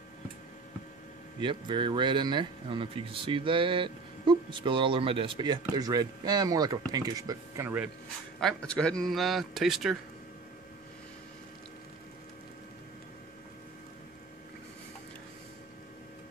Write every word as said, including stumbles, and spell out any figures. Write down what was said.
Yep, very red in there. I don't know if you can see that. Oop, spill it all over my desk. But yeah, there's red. Eh, more like a pinkish, but kind of red. All right, let's go ahead and uh, taste her.